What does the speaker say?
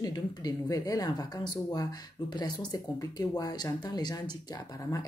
Ne donne plus de nouvelles. Elle est en vacances, l'opération c'est compliqué. J'entends les gens dire qu'apparemment,